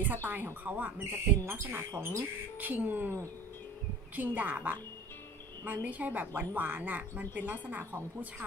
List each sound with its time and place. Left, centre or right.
0.0 s speech: right
2.6 s speech: right
5.9 s speech: right